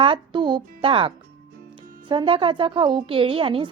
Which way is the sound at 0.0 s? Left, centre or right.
Centre.